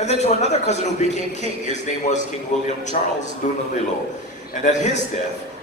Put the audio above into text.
And then to another cousin who became king. His name was King William Charles Lunalilo. And at his death,